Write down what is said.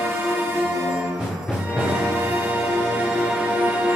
(no speech)